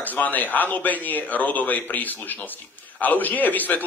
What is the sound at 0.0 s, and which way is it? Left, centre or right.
A man's voice, left.